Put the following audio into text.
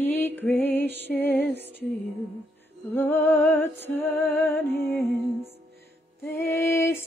Be gracious to you. The Lord turn his face.